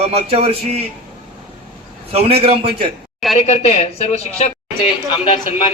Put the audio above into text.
मागच्या वर्षी सवणे ग्रामपंचायत कार्यकर्ते, सर्व शिक्षक, आमदार सन्मान.